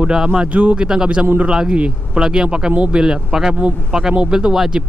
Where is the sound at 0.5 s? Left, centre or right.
Right.